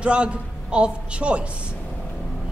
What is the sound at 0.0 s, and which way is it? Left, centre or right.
A woman's voice, centre.